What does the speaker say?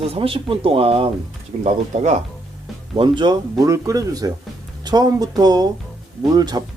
30분 동안 지금 놔뒀다가 먼저 물을 끓여주세요. 처음부터 물